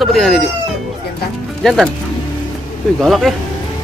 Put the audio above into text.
Betina nih, Di? Jantan. Jantan. Wih, galak ya.